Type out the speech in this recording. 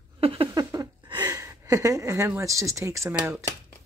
And let's just take some out.